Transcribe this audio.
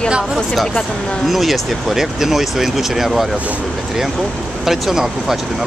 El a fost implicat în... Nu este corect, din nou este o inducere în eroare a domnului Petrencu, tradițional cum face dumnealui.